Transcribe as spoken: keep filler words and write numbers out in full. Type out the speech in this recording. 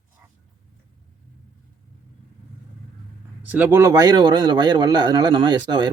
சில போர்டில் வயர் வரும், இதில் வயர் வரல, அதனால் நம்ம எக்ஸ்ட்ரா வயர்.